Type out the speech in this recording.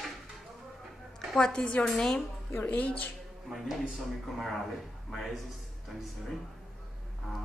What is your name, your age? My name is Samir Kumar Ale. My age is 27.